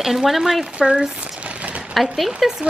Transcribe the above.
And one of my first, I think this